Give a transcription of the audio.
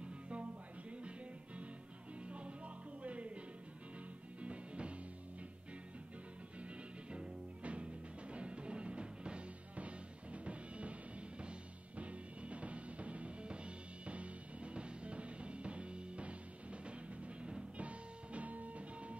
Song by James James. It's called Walk Away.